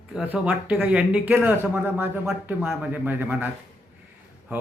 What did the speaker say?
असं वाटते का यांनी केलं असं मला माझं वाटते माझ्या मनात. हो.